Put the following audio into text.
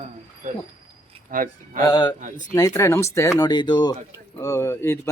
ಸ್ನೇಹಿತರೆ ನಮಸ್ತೆ. ನೋಡಿ, ಇದು.